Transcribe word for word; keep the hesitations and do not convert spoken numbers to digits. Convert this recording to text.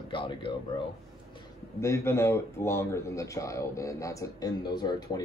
Gotta go, bro. They've been out longer than the child, and that's a, and those are twenty.